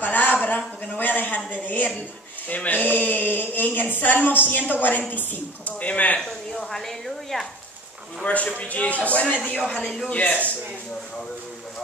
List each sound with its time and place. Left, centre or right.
0.0 s a sound: left
0.9 s a woman's voice: left
6.5 s a woman's voice: centre
8.2 s a woman's voice: left